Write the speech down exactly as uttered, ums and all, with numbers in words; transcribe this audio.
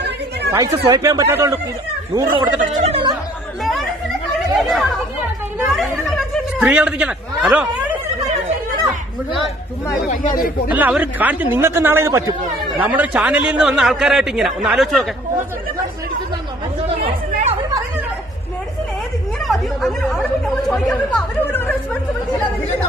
പൈസ സ്വൈപ്പ് ചെയ്യാൻ പറ്റാത്തതുകൊണ്ട് നൂറ് രൂപ കൊടുത്തിട്ട് സ്ത്രീകളുടെ നിൽക്കണം. ഹലോ, അല്ല, അവർ കാണിച്ച് നിങ്ങൾക്ക് നാളെ ഇത് പറ്റും. നമ്മുടെ ചാനലിൽ നിന്ന് വന്ന ആൾക്കാരായിട്ട് ഇങ്ങനെ ഒന്ന് ആലോചിച്ച് നോക്കെ. അവർ പറയുന്നത് മെഡിസിൻ ഏത് ഇങ്ങനെ മതിയോ? അങ്ങനെ അവിടെ പിന്നെ നമ്മൾ ചോദിക്കാൻ പോയപ്പോ അവരോട് ഒരു റെസ്പോൺസിബിലിറ്റി ഇല്ലാതെ.